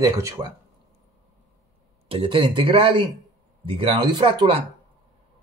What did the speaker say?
Ed eccoci qua. Tagliatelle integrali di grano di frattula.